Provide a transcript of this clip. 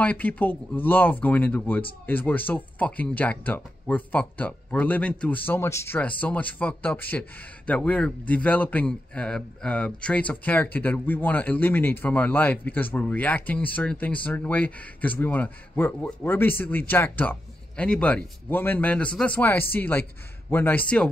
Why people love going in the woods is we're so fucking jacked up. We're fucked up. We're living through so much stress, so much fucked up shit that we're developing traits of character that we want to eliminate from our life because we're reacting certain things a certain way because we want to, we're basically jacked up. Anybody, woman, man. So that's why I see, like, when I see a